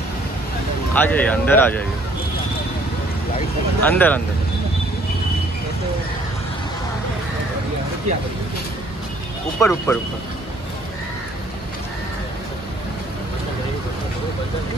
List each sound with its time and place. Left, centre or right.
0.9 s speech: centre
3.8 s speech: centre
9.6 s speech: centre